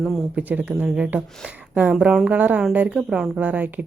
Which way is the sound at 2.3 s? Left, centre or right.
Right.